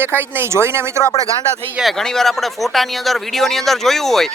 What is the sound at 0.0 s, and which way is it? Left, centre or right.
Speech, right.